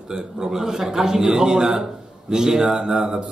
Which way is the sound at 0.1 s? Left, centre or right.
Centre.